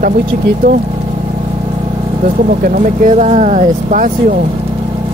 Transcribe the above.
Está muy chiquito, entonces como que no me queda espacio.